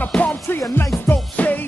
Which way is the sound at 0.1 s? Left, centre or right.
Left.